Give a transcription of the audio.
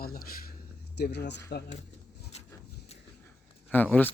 Dağlar. Demirkazık Dağları. Ha orası.